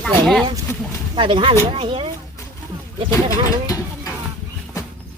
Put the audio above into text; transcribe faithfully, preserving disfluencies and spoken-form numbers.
สวยเนี่ย ไปเป็นห้างเลยไอ้เหี้ย เดี๋ยวไปห้างเลย.